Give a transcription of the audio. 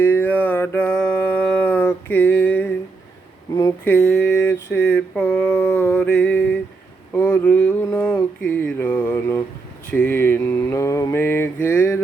ডাকে, মুখে সে পরে অরুণ কিরণ ছিন্ন মেঘের।